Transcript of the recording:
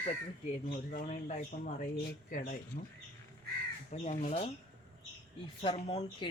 പറ്റിയായിരുന്നു. ഒരു തവണ ഉണ്ടായപ്പോൾ നിറയെ കേടായിരുന്നു. അപ്പം ഞങ്ങൾ ഈ ഫെർമോൺ.